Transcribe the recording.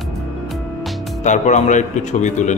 তারপর আমরা একটু ছবি তুলে।